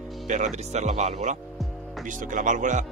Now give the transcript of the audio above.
per raddrizzare la valvola, visto che la valvola